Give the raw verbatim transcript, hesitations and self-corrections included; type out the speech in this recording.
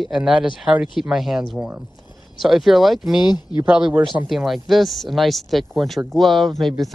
And that is how to keep my hands warm. So if you're like me, you probably wear something like this, a nice thick winter glove, maybe with